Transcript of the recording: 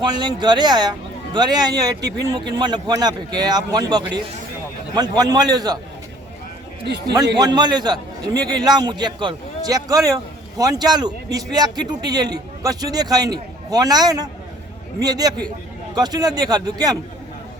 Phone લઈને ઘરે આવ્યા. ઘરે આવીને ટિફિન મૂકીને મને ફોન આપ્યો કે આ ફોન બગડી, મને ફોન મળ્યો છે, મને ફોન મળ્યો છે. એટલે મેં કહ્યું, લા હું ચેક કરું. ચેક કર્યો, ફોન ચાલુ, ડિસ્પ્લે આખી તૂટી ગયેલી, કશું દેખાય નહીં. ફોન આવ્યો ને મેં દેખ્યું, કશું નથી દેખાતું. કેમ?